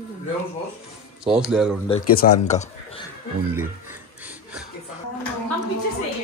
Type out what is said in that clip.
Sauce ले लौंडे किसान का ओनली। हम पीछे से।